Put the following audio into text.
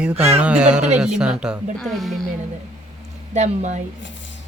ഇത് കാണാൻ വേറെ രസമാണ് കേട്ടോ. ഇവിടുത്തെ വല്യമ്മയാണത്. ഇത് അമ്മായി.